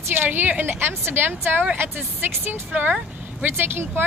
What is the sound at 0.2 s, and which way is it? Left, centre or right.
A woman's voice, right.